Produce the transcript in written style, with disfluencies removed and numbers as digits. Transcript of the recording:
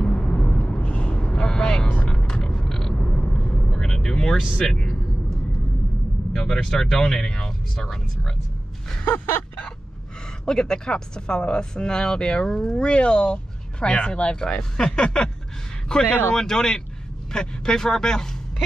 All right. We're not going to go for that. We're going to do more sitting. You all better start donating or I'll start running some reds. We'll get the cops to follow us and then it'll be a real pricey live drive. Quick, everyone, donate. Pay for our bail.